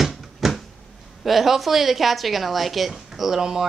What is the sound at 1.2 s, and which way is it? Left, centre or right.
A woman's voice, centre.